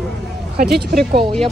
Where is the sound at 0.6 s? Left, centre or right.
Right.